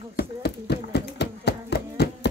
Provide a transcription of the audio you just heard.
Hộp sữa tí về mẹ nấu cơm cho ăn nhé.